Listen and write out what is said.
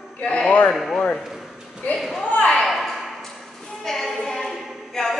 Good. Lordy, Lordy. Good boy. Go.